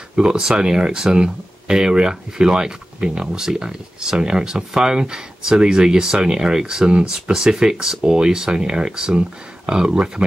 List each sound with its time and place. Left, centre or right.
0.1 s speech: centre